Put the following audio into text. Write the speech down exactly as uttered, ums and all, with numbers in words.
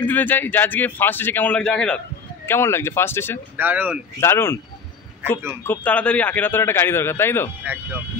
দিতে চাই যে আজকে ফার্স্ট এসে কেমন লাগছে আখেরাত, কেমন লাগছে ফার্স্ট এসে? দারুণ। দারুণ। খুব খুব তাড়াতাড়ি আখেরাতের একটা গাড়ি দরকার, তাই তো? একদম।